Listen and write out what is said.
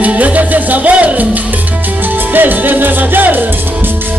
Y este es el sabor desde Nueva York.